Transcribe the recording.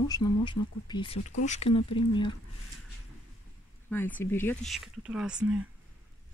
Можно купить. Вот кружки, например. Знаете, береточки тут разные.